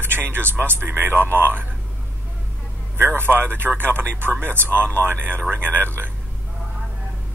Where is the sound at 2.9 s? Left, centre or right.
Right.